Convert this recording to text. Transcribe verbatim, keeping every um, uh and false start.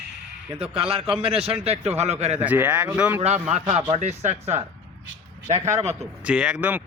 কিন্তু কালার কম্বিনেশনটা একটু ভালো করে জি, একদম। চূড়া, মাথা, বডি স্ট্রাকচার দেখার মতো। জি, একদম।